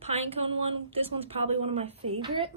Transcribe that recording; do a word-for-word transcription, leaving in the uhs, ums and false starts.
Pinecone one. This one's probably one of my favorite.